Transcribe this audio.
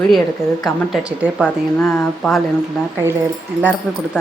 Video எடுக்கிறது comment அடிச்சுட்டே பார்த்தீங்கன்னா பால் எனக்கு நான் கையில் எல்லாருக்குமே கொடுத்தா.